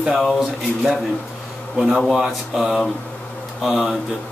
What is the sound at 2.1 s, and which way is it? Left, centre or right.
Mantra, centre.